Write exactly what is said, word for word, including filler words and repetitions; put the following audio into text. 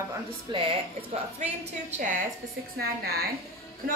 On display, it's got a three and two chairs for six nine nine.